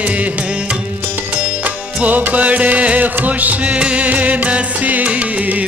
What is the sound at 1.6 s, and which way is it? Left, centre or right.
Music, right.